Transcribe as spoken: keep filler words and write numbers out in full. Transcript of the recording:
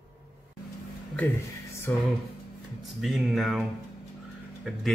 Okay, so it's been now a day.